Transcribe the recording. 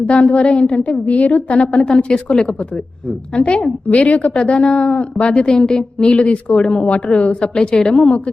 దాని ద్వారా ఏంటంటే వేరు తన పని తను చేసుకోలేకపోతుంది. అంటే వేరు యొక్క ప్రధాన బాధ్యత ఏంటి? నీళ్లు తీసుకోవడము, వాటర్ సప్లై చేయడము, మొక్క.